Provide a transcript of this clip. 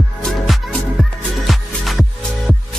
(no speech)